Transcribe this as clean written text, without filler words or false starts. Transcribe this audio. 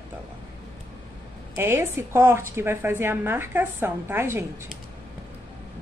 É esse corte que vai fazer a marcação, tá, gente?